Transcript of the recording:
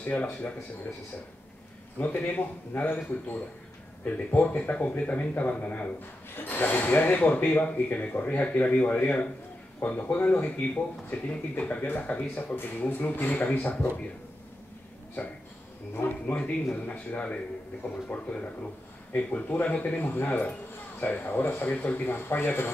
Sea la ciudad que se merece ser. No tenemos nada de cultura. El deporte está completamente abandonado. Las entidades deportivas, y que me corrija aquí el amigo Adrián, cuando juegan los equipos se tienen que intercambiar las camisas porque ningún club tiene camisas propias. ¿Sabes? No es digno de una ciudad como el Puerto de la Cruz. En cultura no tenemos nada. ¿Sabes? Ahora se ha abierto el Timanfaya, pero